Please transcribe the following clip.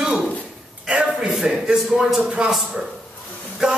Everything is going to prosper. God